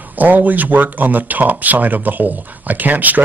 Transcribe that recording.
Always work on the top side of the hole. I can't stress